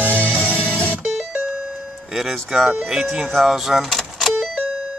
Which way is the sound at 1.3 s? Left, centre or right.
Right.